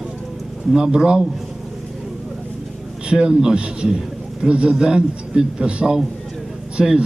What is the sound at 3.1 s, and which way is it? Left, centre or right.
A man's voice, right.